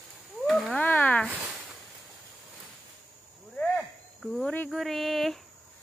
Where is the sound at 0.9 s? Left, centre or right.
Left.